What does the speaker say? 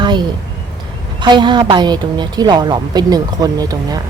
พ่ห้าใบในตรงเนี้ยที่หล่อหลอมเป็นหนึ่งคนในตรงเนี้ย